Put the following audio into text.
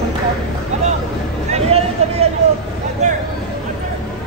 Sabihan mo.